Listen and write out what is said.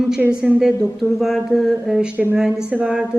İçerisinde doktoru vardı, işte mühendisi vardı.